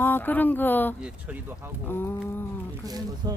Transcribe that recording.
아, 그런 거. 예, 처리도 하고. 이렇게 그런. 어선.